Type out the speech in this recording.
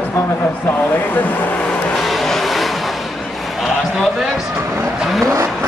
Pametam saulītes. Astotnieks.